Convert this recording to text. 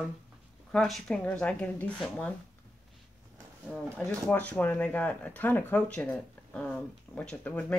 Cross your fingers, I get a decent one. I just watched one and they got a ton of Coach in it, which it would make.